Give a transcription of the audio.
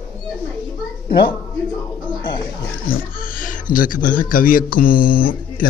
¿No? Ah, ya, no. Entonces, ¿qué pasa? Que había como la